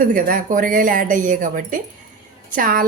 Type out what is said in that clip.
కదా, కూరగాయలు యాడ్ అయ్యాయి కాబట్టి చాలా.